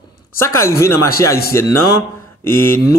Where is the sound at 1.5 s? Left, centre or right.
Centre.